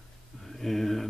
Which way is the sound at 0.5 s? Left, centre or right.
Centre.